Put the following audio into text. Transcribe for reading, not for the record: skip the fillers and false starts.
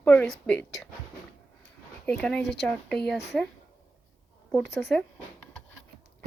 Speed. এখানে এই যে চারটে ইয়ে আছে, পোর্টস আছে।